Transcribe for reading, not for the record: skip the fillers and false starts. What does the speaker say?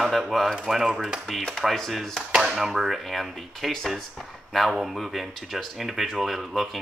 Now that I've went over the prices, part number, and the cases, now we'll move into just individually looking